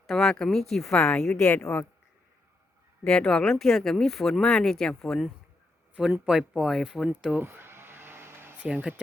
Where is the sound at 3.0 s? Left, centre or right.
Centre.